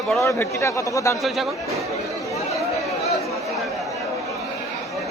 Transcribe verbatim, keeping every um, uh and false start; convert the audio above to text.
বড় বড় ভেটকিটা কত করে দাম চলছে এখন?